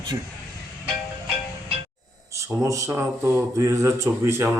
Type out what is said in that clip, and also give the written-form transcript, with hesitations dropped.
সমস্যা তো 2024-এ আমরা।